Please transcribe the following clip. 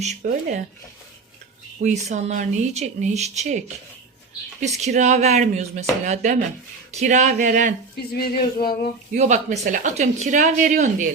İş böyle. Bu insanlar ne yiyecek, ne içecek? Biz kira vermiyoruz mesela, değil mi? Kira veren. Biz veriyoruz valla. Yo bak mesela atıyorum kira veriyorsun diyelim.